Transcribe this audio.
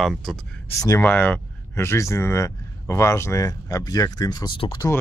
Тут снимаю жизненно важные объекты инфраструктуры.